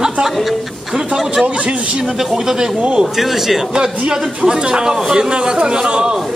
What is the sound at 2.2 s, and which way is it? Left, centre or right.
Speech, centre.